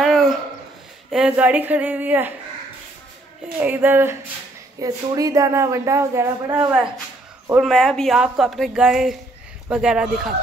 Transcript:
ये गाड़ी खड़ी हुई है, इधर ये तूड़ी दाना वंडा वगैरह पड़ा हुआ है और मैं भी आपको अपने गाय वगैरह दिखा।